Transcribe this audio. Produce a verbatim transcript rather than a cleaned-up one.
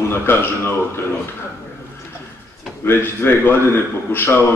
Da kažem ovog trenutka. Već dve godine pokušavam.